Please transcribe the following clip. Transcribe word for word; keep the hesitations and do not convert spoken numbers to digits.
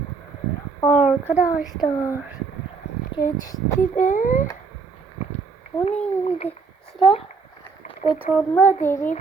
Arkadaşlar, geçti be. O neydi? Sıra betonla derin.